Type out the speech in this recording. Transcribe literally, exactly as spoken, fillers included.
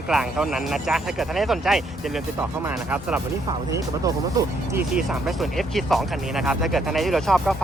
กลางเท่านั้นนะจ๊ะ ถ้าเกิดท่านใดสนใจอย่าลืมติดต่อเข้ามานะครับสำหรับวันนี้ฝากไว้ที่นี้กับมาโตโคมัสุ จี ซี สามแปดศูนย์ เอฟ สอง คันนี้นะครับ ถ้าเกิดท่านใดที่เราชอบก็